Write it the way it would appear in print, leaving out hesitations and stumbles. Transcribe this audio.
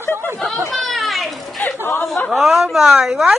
Oh my! What?